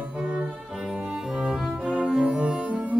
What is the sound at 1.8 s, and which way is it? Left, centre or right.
Cello, right.